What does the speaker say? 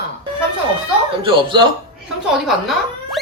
삼촌 없어? 삼촌 없어? 삼촌 어디 갔나?